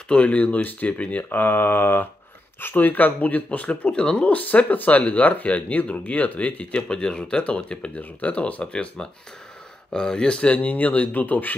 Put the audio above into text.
В той или иной степени. А что и как будет после Путина? Ну, сцепятся олигархи, одни, другие, третьи, те поддерживают этого, те поддерживают этого. Соответственно, если они не найдут общий